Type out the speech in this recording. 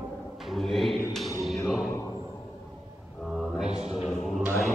2820, next 29.